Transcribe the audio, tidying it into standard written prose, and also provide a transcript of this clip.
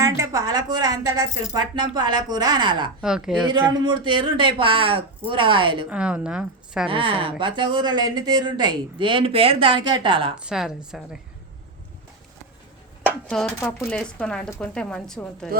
అంటే పాలకూర అంతటా పట్నం పాలకూర అనాల. ఓకే. ఈ రెండు మూడు తీరుంటాయి కూరగాయలు. అవునా, సరే సరే. పచ్చకూరలు ఎన్ని తీరుంటాయి, దేని పేరు దానికి పెట్టాలా. సరే సరే. తోరపప్పులు వేసుకొని వండుకుంటే మంచిగా ఉంటుంది.